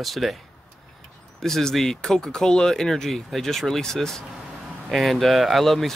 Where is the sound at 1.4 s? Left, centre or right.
Centre.